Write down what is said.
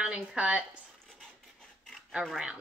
And cut around.